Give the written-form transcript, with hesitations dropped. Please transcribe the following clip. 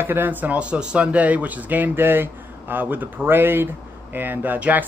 Decadence, and also Sunday, which is game day, with the parade. And Jackson.